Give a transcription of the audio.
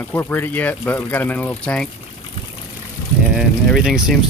Incorporate it yet, but we got them in a little tank and everything seems